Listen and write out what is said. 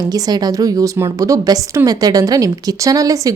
Fungicide ಆದರೂ use ಮಾಡ್ಬೋದು. Best method ಅಂದರೆ ನಿಮ್ಮ ಕಿಚನಲ್ಲೇ ಸಿಗೋ.